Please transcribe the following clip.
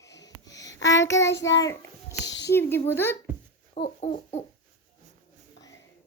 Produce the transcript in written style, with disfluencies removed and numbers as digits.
Arkadaşlar, şimdi bunun o.